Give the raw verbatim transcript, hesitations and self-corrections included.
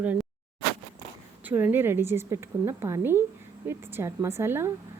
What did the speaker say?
చూడండి, రెడీ చేసి పెట్టుకున్న పానీ విత్ చాట్ మసాలా.